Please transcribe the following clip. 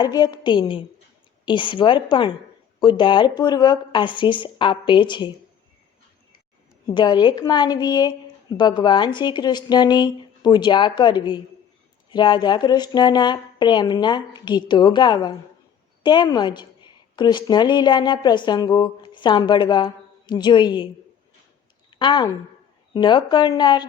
વ્યક્તિને ઈશ્વર પણ ઉદારપૂર્વક આશીષ આપે છે. દરેક માનવીએ ભગવાન શ્રી કૃષ્ણની પૂજા કરવી, રાધાકૃષ્ણના પ્રેમના ગીતો ગાવા તેમજ કૃષ્ણલીલાના પ્રસંગો સાંભળવા જોઈએ. આમ ન કરનાર.